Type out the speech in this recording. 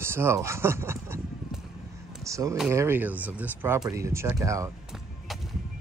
So many areas of this property to check out.